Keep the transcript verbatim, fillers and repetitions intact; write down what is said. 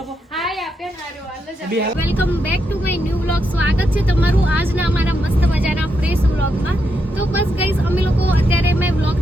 હાય આપ્યા ના રહ્યો હાલ જ. Welcome back to my new vlog. સ્વાગત છે તમારું આજના અમારા મસ્ત મજાના ફ્રેશ વ્લોગમાં. તો બસ ગાઈઝ, અમે લોકો અત્યારે મેં વ્લોગ.